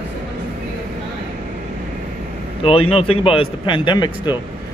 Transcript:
Well, you know, the thing about it is the pandemic still.